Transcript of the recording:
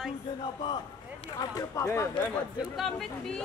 You come with me.